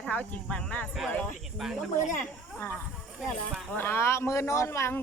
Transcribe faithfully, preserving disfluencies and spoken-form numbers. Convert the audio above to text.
เท้าจิกบางหน้าสวย ก็มือเนี่ย อ่า เนี่ยเหรอ อ๋อมือโน้นวาง